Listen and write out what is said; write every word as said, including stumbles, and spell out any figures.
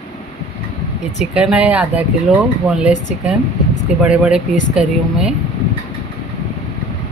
ये चिकन है आधा kilo boneless chicken, इसके बड़े बड़े पीस करी हूँ मैं।